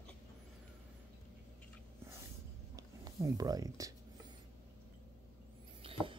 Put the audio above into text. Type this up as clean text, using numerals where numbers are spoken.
All right.